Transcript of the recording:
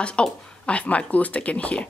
Oh, I have my glue stick in here.